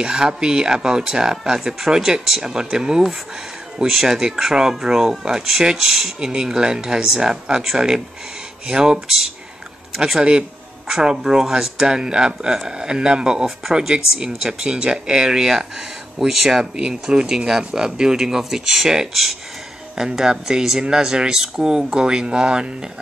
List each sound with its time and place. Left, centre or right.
0.0 s speech: centre